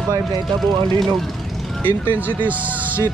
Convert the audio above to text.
5 na itabo ang linog. Intensity.